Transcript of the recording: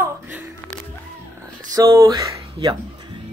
So, yeah.